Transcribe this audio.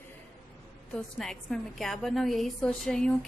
तो स्नैक्स में मैं क्या बनाऊँ यही सोच रही हूँ।